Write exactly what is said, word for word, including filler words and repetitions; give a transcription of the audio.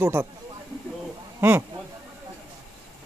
ओठात. हम्म.